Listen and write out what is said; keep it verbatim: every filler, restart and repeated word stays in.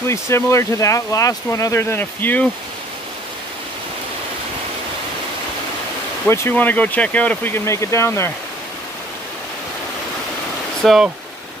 Similar to that last one, other than a few, which we want to go check out if we can make it down there. So.